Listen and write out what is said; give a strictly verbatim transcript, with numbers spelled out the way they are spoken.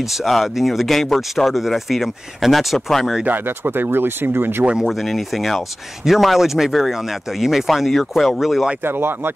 Uh, you know, the game bird starter that I feed them, and that's their primary diet. That's what they really seem to enjoy more than anything else. Your mileage may vary on that though. You may find that your quail really like that a lot, and like